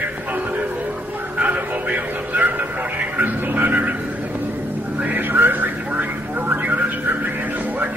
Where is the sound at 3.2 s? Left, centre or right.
Right.